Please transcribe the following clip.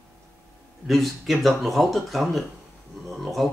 Dus ik heb dat nog altijd.